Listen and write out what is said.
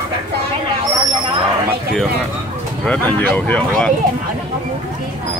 Đó, mắt kiếng rất là nhiều hiệu.